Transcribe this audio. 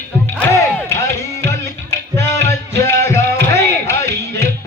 அடி வள்ளி வஞ்சகம் அடி.